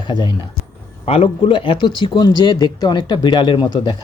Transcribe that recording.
যায় না। পালকগুলো এত চিকন যে দেখতে অনেকটা বিড়ালের মতো দেখা।